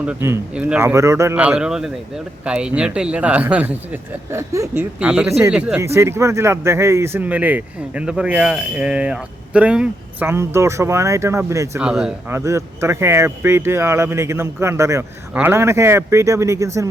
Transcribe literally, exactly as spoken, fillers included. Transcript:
ഉം. ഇവന്റെ അവരോടല്ല. അവരോടല്ലേ, ഇത് ഇവിടെ കഴിഞ്ഞിട്ടില്ലടാ, ഇത് അതൊക്കെ തീരുന്നില്ലല്ലോ. ശരിക്കും ശരിക്കും പറഞ്ഞില്ല, അദ്ദേഹം ഈ സിനിമയിലെ എന്താ പറയാ, ഏ, അത്രയും സന്തോഷവാനായിട്ടാണ് അഭിനയിച്ചിട്ടുള്ളത്. അത് എത്ര ഹാപ്പി ആയിട്ട് ആൾ അഭിനയിക്കുന്ന നമുക്ക് കണ്ടറിയാം. ആളങ്ങനെ ഹാപ്പി ആയിട്ട് അഭിനയിക്കുന്ന സിനിമ.